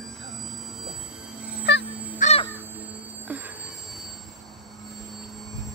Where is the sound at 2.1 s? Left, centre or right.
Left.